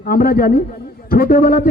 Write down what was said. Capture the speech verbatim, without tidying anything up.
আমরা জানি ছোটবেলা।